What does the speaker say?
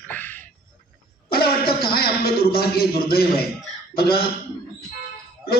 मला वाटतं काय आपलं दुर्भाग्य, दुर्दैव आहे बघा.